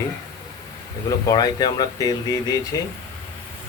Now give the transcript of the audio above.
এগুলো কড়াইতে আমরা তেল দিয়ে দিয়েছি।